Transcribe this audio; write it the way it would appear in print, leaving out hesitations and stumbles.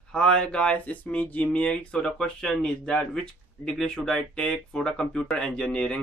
Hi guys, it's me Jimmy Eric. So the question is that which degree should I take for the computer engineering?